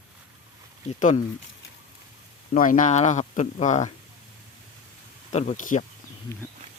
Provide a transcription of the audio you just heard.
นี่ต้น หน่อยนาแล้วครับ ต้นว่า ต้นบักเขียบ